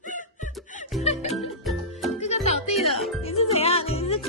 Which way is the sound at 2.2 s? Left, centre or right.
Centre.